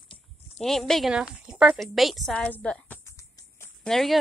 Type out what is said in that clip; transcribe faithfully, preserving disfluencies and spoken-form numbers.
He ain't big enough. He's perfect bait size, but there he goes.